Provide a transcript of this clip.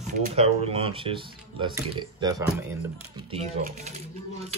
Full power launches. Let's get it. That's how I'm gonna end these off.